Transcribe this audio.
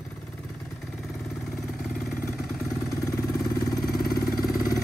(no speech)